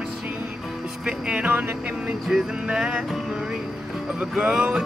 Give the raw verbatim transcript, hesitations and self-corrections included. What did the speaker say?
Machine, spitting on the images and memory of a girl with.